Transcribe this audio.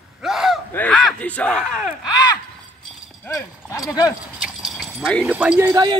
Mind పని చేయదా?